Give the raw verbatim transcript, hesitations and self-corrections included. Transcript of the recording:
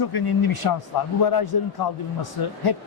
Çok önemli bir şanslar. Bu barajların kaldırılması hep